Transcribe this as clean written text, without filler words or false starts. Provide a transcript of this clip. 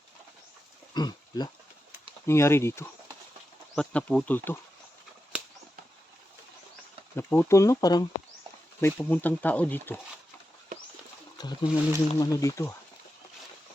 Wala. Nangyari dito? Ba't naputol to? Naputol, no? Parang may pumuntang tao dito. Talagang ano yung ano dito ah.